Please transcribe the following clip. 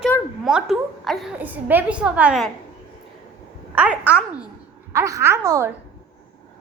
চোর মটু আর baby Superman আর আমি আর হাঙর।